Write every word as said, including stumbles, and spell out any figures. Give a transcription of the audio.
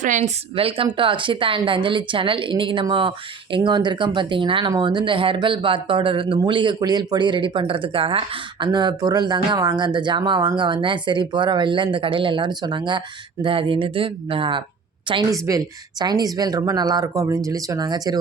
Friends, welcome to Akshitha and Anjali channel. இன்றைக்கி நம்ம எங்கே வந்திருக்கோம் பார்த்தீங்கன்னா, நம்ம வந்து இந்த ஹெர்பல் பாத் பவுடர், இந்த மூலிகை குளியல் பொடி ரெடி பண்ணுறதுக்காக அந்த பொருள் தாங்க வாங்க, அந்த ஜாமான் வாங்க வந்தேன். சரி, போகிற வழியில் இந்த கடையில் எல்லோரும் சொன்னாங்க, இந்த அது என்னது, சைனீஸ் பேல், சைனீஸ் பேல் ரொம்ப நல்லாயிருக்கும் அப்படின்னு சொல்லி சொன்னாங்க. சரி.